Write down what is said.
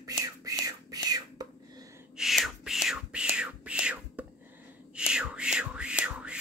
Shoop, shoop, shoop. Shoop, shoop, shoop, shoop. Shoo, shoo, shoo.